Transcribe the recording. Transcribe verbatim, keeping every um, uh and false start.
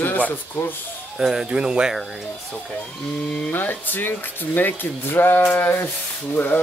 Yes, of course. Uh, do you know where it's okay? Mm, I think to make it drive well.